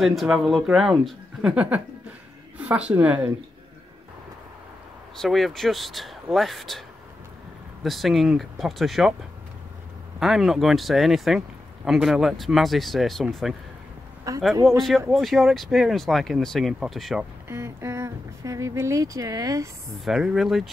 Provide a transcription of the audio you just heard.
In to have a look around. Fascinating. So we have just left the Singing Potter shop. I'm not going to say anything. I'm going to let Mazzy say something. What was your experience like in the Singing Potter shop? Very religious. Very religious.